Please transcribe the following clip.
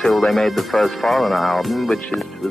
Till they made the first Foreigner album, which was